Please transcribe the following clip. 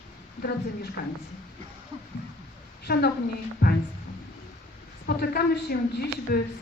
Drodzy mieszkańcy, Szanowni Państwo, spotykamy się dziś, by